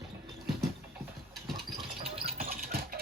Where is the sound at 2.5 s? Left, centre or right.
Right.